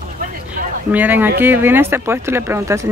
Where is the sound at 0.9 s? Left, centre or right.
Centre.